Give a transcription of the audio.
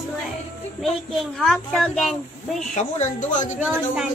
Making hot dog and fish Kamo nang duwa, di roll.